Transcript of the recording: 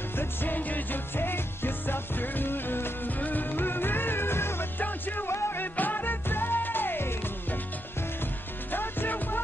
The changes you take yourself through. But don't you worry about a thing. Don't you worry.